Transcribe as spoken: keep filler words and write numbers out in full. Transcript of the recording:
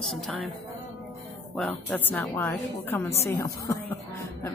Some time. Well, that's not why. We'll come and see him.